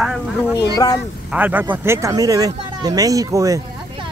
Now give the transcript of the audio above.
Run, run. Ah, el Banco Azteca, mire, ve, de México, ve.